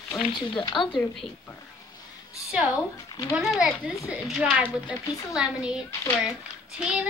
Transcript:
Onto the other paper. So you want to let this dry with a piece of laminate for 10